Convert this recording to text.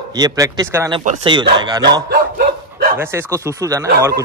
ये प्रैक्टिस कराने पर सही हो जाएगा। नो वैसे इसको सुसु जाना है और कुछ।